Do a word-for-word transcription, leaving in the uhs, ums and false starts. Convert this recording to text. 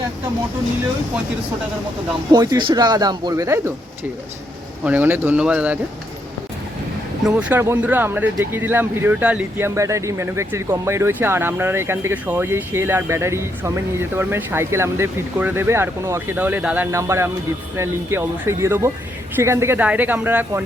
একটা মোটর নিলে ওই পঁয়ত্রিশশো টাকার মতো দাম। পঁয়ত্রিশশো টাকা দাম পড়বে, তাই তো? ঠিক আছে, অনেক অনেক ধন্যবাদ দাদাকে। নমস্কার বন্ধুরা, আপনাদের দেখিয়ে দিলাম ভিডিওটা। Lithium battery manufacturing company রয়েছে, আর আপনারা এখান থেকে সহজেই সেল আর ব্যাটারি সমেত নিয়ে যেতে পারবেন। সাইকেল আমাদের ফিট করে দেবে। আর কোনো অসুবিধা হলে দাদার নাম্বার আমি ডিসক্রিপশনের লিঙ্কে অবশ্যই দিয়ে দেবো, সেখান থেকে ডাইরেক্ট আপনারা।